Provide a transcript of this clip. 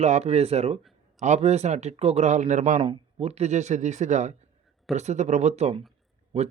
ఆపివేశారు. ఆపివేసిన టిడ్కో గృహాల నిర్మాణం పూర్తి చేసే దిశగా ప్రస్తుత ప్రభుత్వం.